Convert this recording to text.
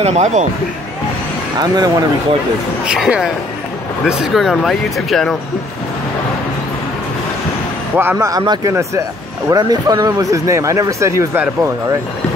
On my phone. I'm going to want to record this. This is going on my YouTube channel. Well, I'm not going to say. What I made fun of him was his name. I never said he was bad at bowling, all right?